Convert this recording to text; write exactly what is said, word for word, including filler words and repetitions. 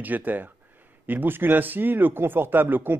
Budgétaire. Il bouscule ainsi le confortable